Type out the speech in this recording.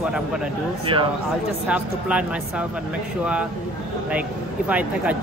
What I'm gonna do. So I'll just have to plan myself and make sure, like, if I take a